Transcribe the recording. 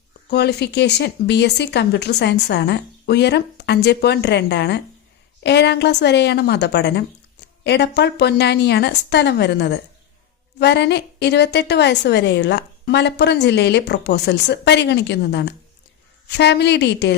Qualification BSc computer science ആണ്. ഉയരം 5.2 ആണ്. ഏഴാം ക്ലാസ് വരെയാണ് മതപഠനം. എടപ്പാൾ പൊന്നാനിയാണ് സ്ഥലം വരുന്നത്. വരന് 28 വയസ്സ് വരെയുള്ള മലപ്പുറം ജില്ലയിലെ പ്രൊപ്പോസൽസ് പരിഗണിക്കുന്നതാണ്. Family details.